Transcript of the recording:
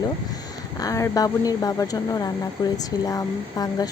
আর বাবুনির বাবার জন্য রান্না করেছিলাম পাঙ্গাস।